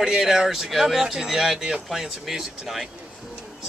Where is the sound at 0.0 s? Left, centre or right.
Centre.